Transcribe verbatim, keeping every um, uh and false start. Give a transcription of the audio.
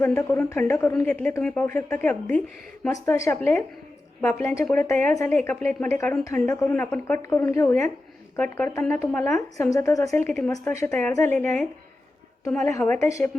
बंद करून थंड करून घेतले. तुम्ही पाहू शकता की अगदी मस्त असे आपले बाफल्यांचे गोळे तयार झाले. एका प्लेटमध्ये काढून थंड करून आपण कट करून घेऊयात. कट करताना तुम्हाला समजतच असेल किती मस्त असे तयार झालेले आहेत. तुम्हाला हव्या त्या शेप.